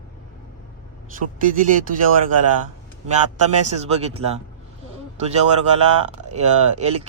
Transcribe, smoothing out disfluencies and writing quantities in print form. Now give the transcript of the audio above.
सुट्टी दिली आहे तुझ्या वर्गाला. मी आत्ता मेसेज बघितला. तुझ्या वर्गाला एल.